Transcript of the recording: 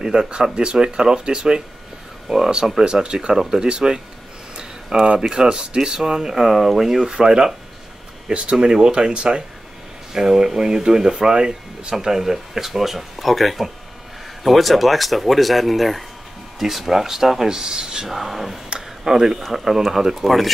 Either cut this way, cut off this way, or some place actually cut off this way. Because this one, when you fry it up, it's too many water inside. And when you're doing the fry, sometimes the explosion. Okay. Boom. Now what's that black stuff? What is that in there? This black stuff is, I don't know how they call it.